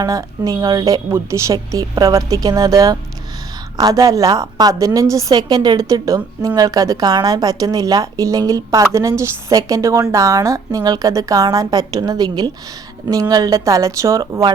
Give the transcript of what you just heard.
നിങ്ങളുടെ ബുദ്ധിശക്തി പ്രവർത്തിക്കുന്നത്. അതല്ല, 15 സെക്കൻഡ് എടുത്തിട്ടും നിങ്ങൾക്കത് കാണാൻ പറ്റുന്നില്ല, ഇല്ലെങ്കിൽ 15 സെക്കൻഡ് കൊണ്ടാണ് നിങ്ങൾക്കത് കാണാൻ പറ്റുന്നതെങ്കിൽ നിങ്ങളുടെ തലച്ചോർ.